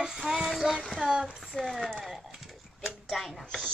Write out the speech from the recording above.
Helicopter. Big dino.